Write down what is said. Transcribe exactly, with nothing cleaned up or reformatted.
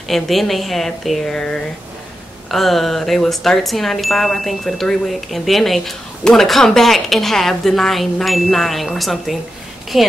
And then they had their, uh, they was thirteen ninety-five, I think, for the three wick. And then they want to come back and have the nine ninety-nine or something. Can't.